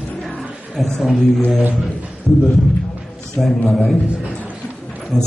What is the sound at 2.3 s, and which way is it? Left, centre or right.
Speech, centre.